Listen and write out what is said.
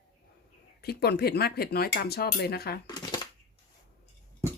พริกป่นเผ็ดมากเผ็ดน้อยตามชอบเลยนะคะ